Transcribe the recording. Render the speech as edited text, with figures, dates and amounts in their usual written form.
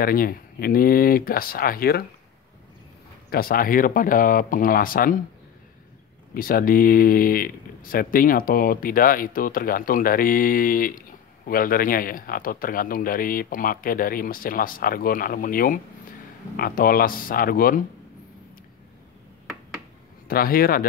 Ini gas akhir pada pengelasan, bisa di setting atau tidak, itu tergantung dari weldernya ya, atau tergantung dari pemakai dari mesin las argon aluminium atau las argon. Terakhir ada